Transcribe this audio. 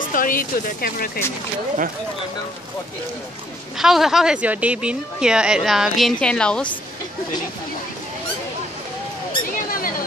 Story to the camera, can Huh? How has your day been here at Vientiane, Laos?